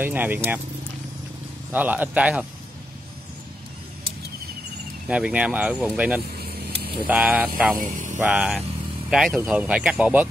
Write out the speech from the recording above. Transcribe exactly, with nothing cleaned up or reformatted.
Na Việt Nam, đó là ít trái hơn. Na Việt Nam ở vùng Tây Ninh người ta trồng và trái thường thường phải cắt bỏ bớt.